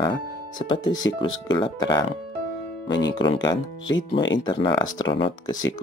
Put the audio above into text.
seperti siklus gelap terang, menyinkronkan ritme internal astronot ke siklus.